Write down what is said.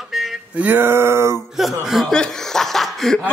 Yo!